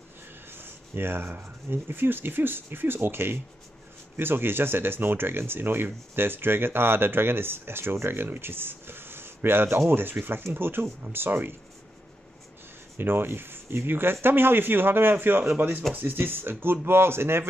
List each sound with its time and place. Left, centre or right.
0.5 s speech: right
12.9 s speech: right